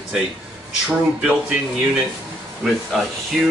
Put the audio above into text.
It's a true built-in unit with a huge